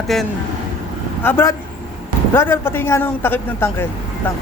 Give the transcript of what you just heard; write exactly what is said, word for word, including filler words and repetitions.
Natin. Ah, Brad, brother, pati nga nung takip ng tangke. Tank.